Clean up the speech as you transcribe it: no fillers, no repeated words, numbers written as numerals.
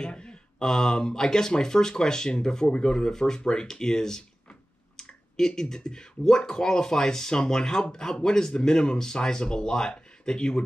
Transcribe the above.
I guess my first question before we go to the first break is, what qualifies someone? What is the minimum size of a lot that you would